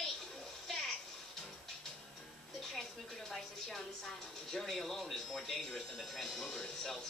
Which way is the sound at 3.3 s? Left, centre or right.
Centre.